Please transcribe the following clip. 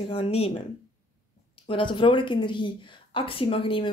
Gaan nemen. Waar dat de vrouwelijke energie actie mag nemen.